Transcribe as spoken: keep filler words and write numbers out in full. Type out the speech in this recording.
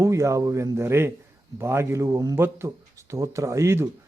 ಅವು ಯಾವುವೆಂದರೆ ಬಾಗಿಲು ಒಂಬತ್ತು, ಸ್ತೋತ್ರ ಐದು.